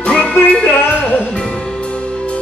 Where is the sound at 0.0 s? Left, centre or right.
Left.